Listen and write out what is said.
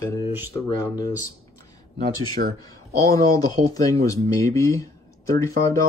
Finish, the roundness, not too sure. All in all, the whole thing was maybe $35.